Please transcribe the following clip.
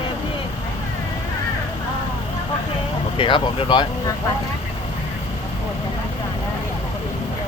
โอเคครับผมเรียบร้อย ไป